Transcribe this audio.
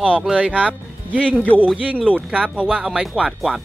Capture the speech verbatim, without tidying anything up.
ออกเลยครับยิ่งอยู่ยิ่งหลุดครับเพราะว่าเอาไม้กวาดกวาด